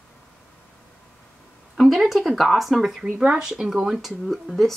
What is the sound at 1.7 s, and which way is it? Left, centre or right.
Speech, centre.